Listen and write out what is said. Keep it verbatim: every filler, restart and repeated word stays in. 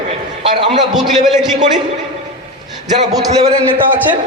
আর আমরা বুথ লেভেলে কি করি? যারা বুথ লেভেলের নেতা আছে।